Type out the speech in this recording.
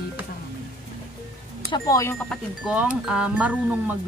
Siya po yung kapatid kong marunong mag